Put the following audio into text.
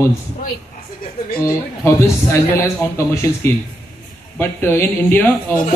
Hobbyists as well as on commercial scale. But in India,